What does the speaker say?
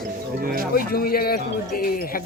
ওই জমি জায়গায় একটু।